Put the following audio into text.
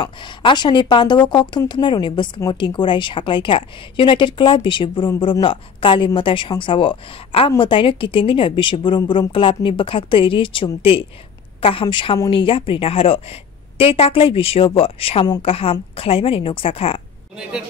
Asani pandawo kokthum thumnairokni bwskango Tinku Rai saklaikha United Club bisi burum burum no Kali mwtai songsao a mwtaino kitingwino bisi burum burum club ni bwkhaktwi ri chum tei kaham samungni yapri naharo tei taklai bisio bo samung kaham khlaimani nukjakha. United.